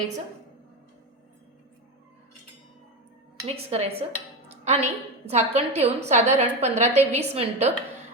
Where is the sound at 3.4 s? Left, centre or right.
Right.